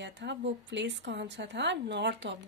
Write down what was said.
था। वो प्लेस कौन सा था? North of.